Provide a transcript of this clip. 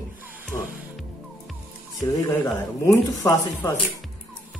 Ó. Se liga aí, galera. Muito fácil de fazer.